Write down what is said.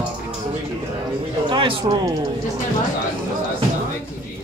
Dice roll.